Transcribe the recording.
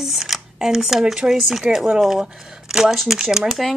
And some Victoria's Secret little blush and shimmer thing.